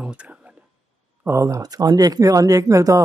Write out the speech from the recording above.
Ağlar. Anne ekmek, anne ekmek daha.